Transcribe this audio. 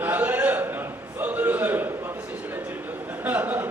గురుగారు, ఓ గురుగారు, కొత్త శిష్యుడు వచ్చిండు.